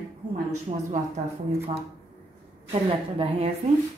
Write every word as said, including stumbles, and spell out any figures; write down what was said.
Humánus mozdulattal fogjuk a területre behelyezni.